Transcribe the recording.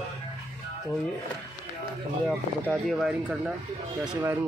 तो ये हमने आपको बता दिया वायरिंग करना, कैसे वायरिंग।